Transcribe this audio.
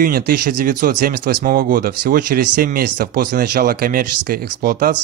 Июня 1978 года, всего через 7 месяцев после начала коммерческой эксплуатации,